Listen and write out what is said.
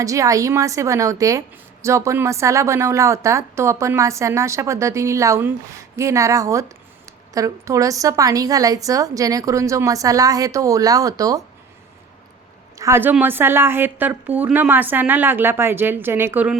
माझी आई मासे बनवते. जो आपण मसाला बनवला होता तो आपण माशांना अशा पद्धतीने लावून घेणार आहोत. तर थोडंसं पाणी घालायचं जेणेकरून जो मसाला आहे तो ओला होतो. हा जो मसाला आहे तर पूर्ण माशांना लागला पाहिजे, जेणेकरून.